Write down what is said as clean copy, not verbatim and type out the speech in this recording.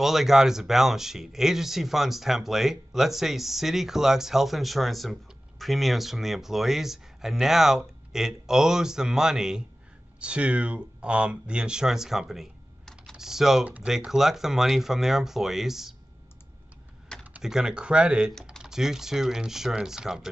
All they got is a balance sheet. Agency funds template. Let's say city collects health insurance and premiums from the employees, and now it owes the money to the insurance company. So they collect the money from their employees. They're going to credit due to insurance company.